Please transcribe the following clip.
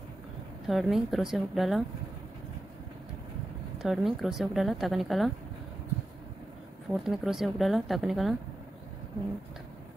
Third में crochet hook डाला, third में क्रोशिया हुक डाला, धागा निकाला, फोर्थ में क्रोशिया हुक डाला, धागा निकाला, फोर्थ।